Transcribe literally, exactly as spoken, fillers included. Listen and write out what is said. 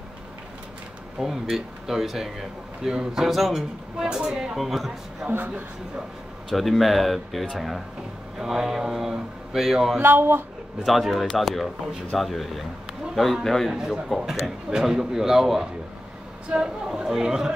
好唔別對稱嘅，要傷心。仲有啲咩表情啊？啊，悲哀。嬲啊！你揸住佢，你揸住佢，你揸住嚟影。你可以你可以喐個鏡，你可以喐呢個。嬲啊！